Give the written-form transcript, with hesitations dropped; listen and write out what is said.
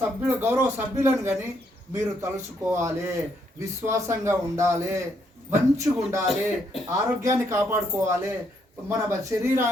గౌరవ సభ్యులను కానీ మీరు తలుసుకోవాలి, విశ్వాసంగా ఉండాలి, మంచిగా ఉండాలి, ఆరోగ్యాన్ని కాపాడుకోవాలి, మన శరీరాన్ని.